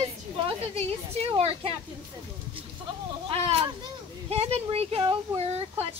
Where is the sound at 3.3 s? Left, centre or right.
Right.